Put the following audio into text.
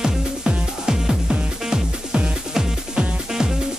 (no speech)